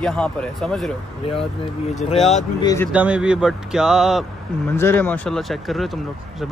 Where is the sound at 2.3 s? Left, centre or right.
Centre.